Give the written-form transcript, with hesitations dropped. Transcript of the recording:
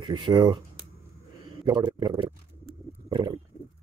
Yourself.